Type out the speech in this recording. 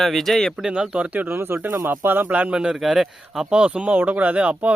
விஜய் எப்படி இருந்தாலும் துரத்தி விடணும்னு சொல்லிட்டு நம்ம அப்பா தான் பிளான் பண்ணிருக்காரு. அப்பாவை சும்மா விடக்கூடாது. அப்பா.